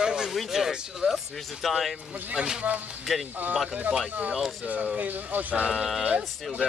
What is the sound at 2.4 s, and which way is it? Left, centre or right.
Speech, centre.